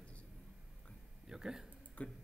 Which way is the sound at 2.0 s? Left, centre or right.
Left.